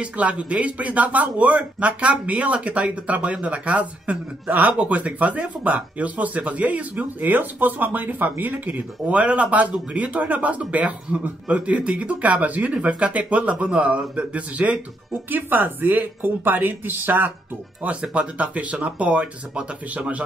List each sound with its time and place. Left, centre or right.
0.0 s speech: right
15.2 s speech: right
18.1 s speech: right